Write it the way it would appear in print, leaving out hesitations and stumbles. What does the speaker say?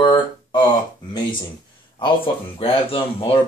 Were amazing. I'll fucking grab them, motor.